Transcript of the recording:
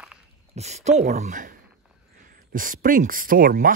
The storm. The spring storm.